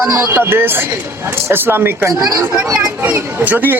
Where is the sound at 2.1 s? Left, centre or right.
Right.